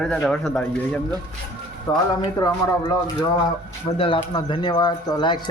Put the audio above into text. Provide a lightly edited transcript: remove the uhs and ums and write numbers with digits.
વરસાદ આવી ગયો છે સમજો. તો હાલો મિત્રો, અમારો બ્લોગ જોવા બદલ આપનો ધન્યવાદ. તો લાઈક.